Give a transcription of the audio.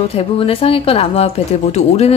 대부분의 상위권 암호화폐들 모두 오르는